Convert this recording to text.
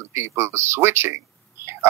people switching.